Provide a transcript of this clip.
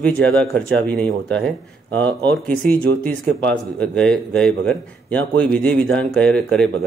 भी ज़्यादा खर्चा भी नहीं होता है और किसी ज्योतिष के पास गए बगैर या कोई विधि विधान करे बगैर।